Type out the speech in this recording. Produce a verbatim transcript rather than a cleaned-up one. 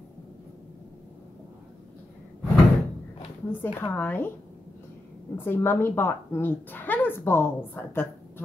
Can you say hi? And say, Mommy bought me tennis balls at the